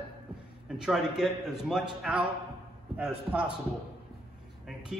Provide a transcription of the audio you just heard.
And try to get as much out as possible. And keep